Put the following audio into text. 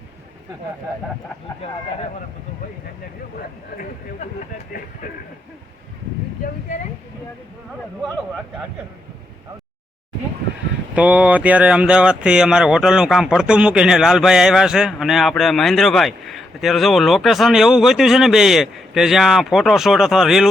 તો અત્યારે અમદાવાદથી અમારે હોટલનું કામ પડતું મૂકીને લાલભાઈ આવ્યા છે અને આપણે મહેન્દ્રભાઈ. અત્યારે જો લોકેશન એવું ગોત્યું છે ને બેએ કે જ્યાં ફોટોશૂટ અથવા રીલ.